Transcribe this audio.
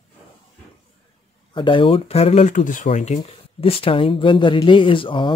a diode parallel to this winding. This time when the relay is off,